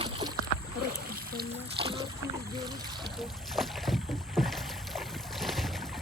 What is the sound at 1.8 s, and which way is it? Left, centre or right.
Boat, centre.